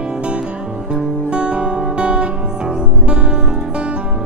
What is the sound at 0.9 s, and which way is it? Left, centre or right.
Guitar, centre.